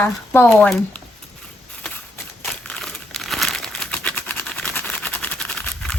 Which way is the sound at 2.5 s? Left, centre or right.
Centre.